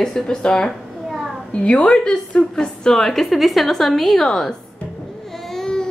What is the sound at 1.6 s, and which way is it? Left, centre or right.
A woman's voice, centre.